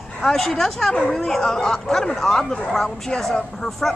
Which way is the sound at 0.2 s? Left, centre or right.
Centre.